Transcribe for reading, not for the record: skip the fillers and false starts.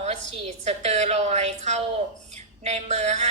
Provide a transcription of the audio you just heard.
ฉีดสเตียรอยด์เข้าในมือให